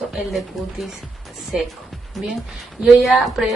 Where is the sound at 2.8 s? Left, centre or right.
Centre.